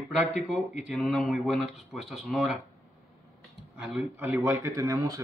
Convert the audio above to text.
Práctico y tiene una muy buena respuesta sonora. Al igual que tenemos